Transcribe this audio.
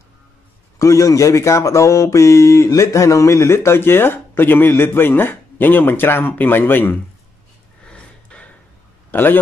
គឺយើងនិយាយពីការបដូរពីលីត្រហើយនិងមីលីលីត្រទៅជាមីលីលីត្រវិញណា។ អញ្ចឹងយើងបញ្ច្រាស់ពីមិញវិញ។ ឥឡូវយើង